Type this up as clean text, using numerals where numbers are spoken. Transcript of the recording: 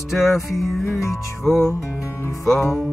Stuff you reach for when you fall.